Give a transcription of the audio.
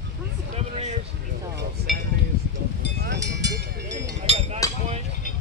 7 ringers. I got 9 points.